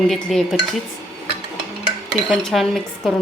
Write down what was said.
घेतली आहे कच्चीच, ती पण छान मिक्स करून.